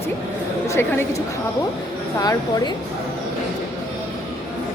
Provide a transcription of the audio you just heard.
তো সেখানে কিছু খাবো, তারপরে।